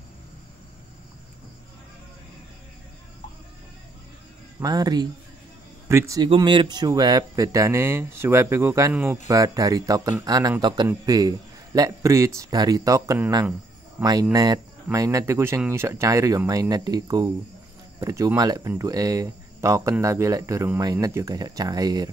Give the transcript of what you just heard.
Mari. Bridge iku mirip swap, bedane swap iku kan ngubah dari token A nang token B. Lek bridge dari token nang mainnet. Mainnet iku sing iso cair ya mainnet iku. Percuma lek bentuke token tapi lek durung mainnet ya gak iso cair.